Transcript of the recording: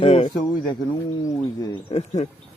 উঠছে, ওই দেখেন, ওই যে।